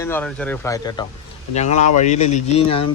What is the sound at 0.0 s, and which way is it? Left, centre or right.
Speech, centre.